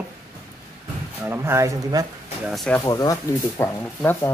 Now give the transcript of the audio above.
52 cm. Xe phù hợp cho bác đi từ khoảng 1 m.